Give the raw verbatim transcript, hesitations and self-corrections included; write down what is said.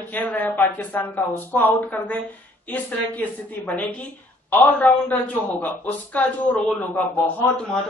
खेल रहे हैं पाकिस्तान का, उसको आउट कर दे, इस तरह की स्थिति बनेगी। ऑलराउंडर जो होगा उसका जो रोल होगा बहुत महत्वपूर्ण।